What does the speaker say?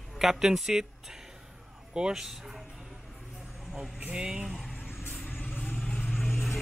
Captain seat, of course. Okay.